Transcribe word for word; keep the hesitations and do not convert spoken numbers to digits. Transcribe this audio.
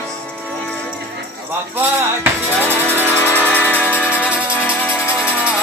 Bak bak.